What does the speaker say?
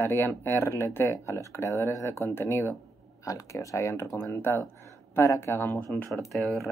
Darían RLT a los creadores de contenido al que os hayan recomendado para que hagamos un sorteo y